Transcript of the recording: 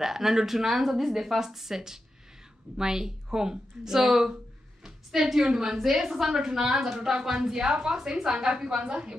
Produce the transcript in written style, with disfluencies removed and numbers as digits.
Na ndo tunaanza, this is the first set. My home. So stay tuned manzee. Sasa ndo tunaanza, tutaka kuanzia hapa. Sasa ni saa ngapi kwanza?